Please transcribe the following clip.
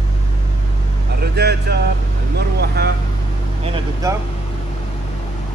الراديتر، المروحة هنا قدام.